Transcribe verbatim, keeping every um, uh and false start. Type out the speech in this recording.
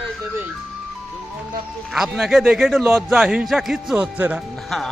আপনাকে দেখে একটু লজ্জা হিংসা কিচ্ছু হচ্ছে না। না।